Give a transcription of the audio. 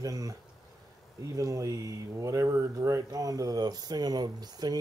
Evenly, whatever, right onto the thingy.